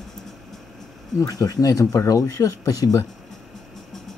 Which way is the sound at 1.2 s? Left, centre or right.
Left.